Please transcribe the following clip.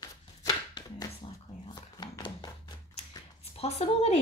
Most likely outcome. It's possible that